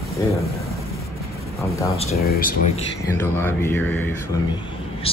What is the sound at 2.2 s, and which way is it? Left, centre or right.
Speech, left.